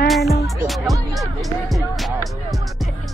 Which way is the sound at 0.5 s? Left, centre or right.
Centre.